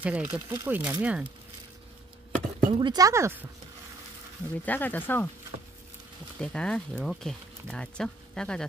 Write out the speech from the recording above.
제가 이렇게 뽑고 있냐면 얼굴이 작아졌어. 얼굴이 작아져서 목대가 이렇게 나왔죠? 작아져서.